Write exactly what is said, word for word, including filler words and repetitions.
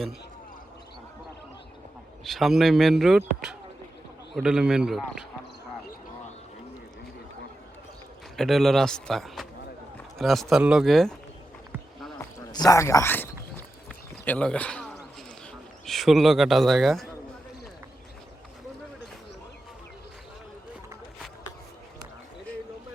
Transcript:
সামনে main road, ওটা হলো মেন রোড, এটা হলো রাস্তা। রাস্তার লগে জায়গা, এলাকা ষোলো কাটা জায়গা।